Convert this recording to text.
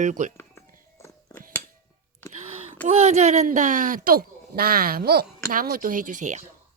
얼굴. 우와, 잘한다. 또 나무, 나무도 해주세요.